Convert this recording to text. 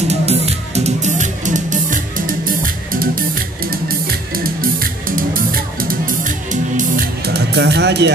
Kaka haja.